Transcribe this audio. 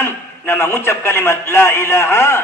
Na mangucap kalimat la ilaha.